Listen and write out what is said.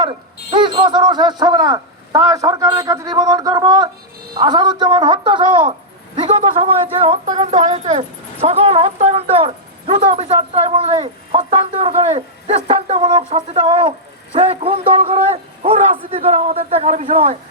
20 বছরও শেষ হবে না। তাই সরকারের কাছে নিবেদন করব, আসাদুজ্জামান হত্যা সহ বিগত সময়ে যে হত্যাকাণ্ড হয়েছে সকল হত্যাকাণ্ডর দ্রুত বিচার ট্রাইব্যুনালে হস্তান্তর করে দৃষ্টান্তমূলক শাস্তি দেওয়া হোক। সে কোন দল করে, কোন রাজনীতি করে আমাদের দেখার বিষয় নয়।